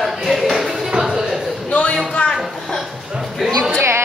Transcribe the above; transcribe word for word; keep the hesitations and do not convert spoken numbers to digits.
No, you can't. You can.